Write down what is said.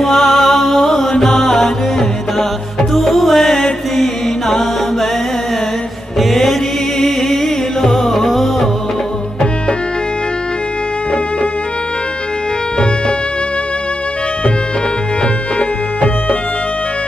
आओ नारदा तू ऐ तीना बै एरी लो।